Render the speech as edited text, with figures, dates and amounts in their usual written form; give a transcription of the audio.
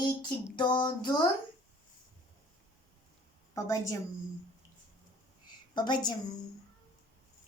İyi ki doğdun babacım. Babacım.